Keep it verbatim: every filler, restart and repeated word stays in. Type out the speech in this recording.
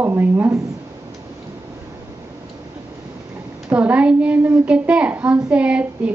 思います。と来年に向けて反省っていう。